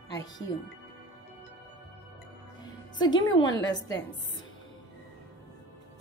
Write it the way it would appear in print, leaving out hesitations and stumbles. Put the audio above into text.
I heal. So give me one last dance.